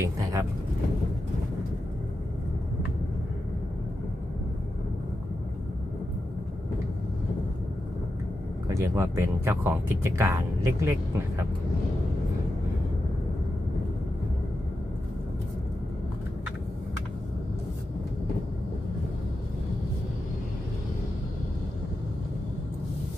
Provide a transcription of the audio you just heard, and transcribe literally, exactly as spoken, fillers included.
นะครับ ก็เรียกว่าเป็นเจ้าของกิจการเล็กๆนะครับ